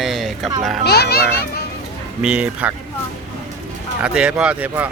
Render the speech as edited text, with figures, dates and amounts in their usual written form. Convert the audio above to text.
กับร้านนะว่า มีผัก เทให้พ่อเทให้พ่อ